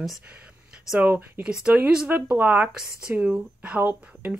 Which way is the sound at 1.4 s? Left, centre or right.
Centre.